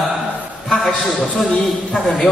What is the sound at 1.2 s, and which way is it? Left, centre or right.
Speech, left.